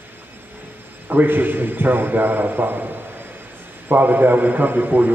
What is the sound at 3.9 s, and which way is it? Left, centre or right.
A man's voice, right.